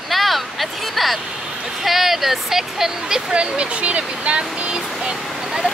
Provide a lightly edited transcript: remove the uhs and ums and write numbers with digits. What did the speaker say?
Now, I think that, okay, the second difference between the Vietnamese and another.